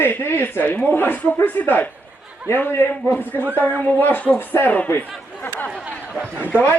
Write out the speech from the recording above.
Дивіться, йому важко присідати. Я йому скажу, там йому важко все робити. Давай.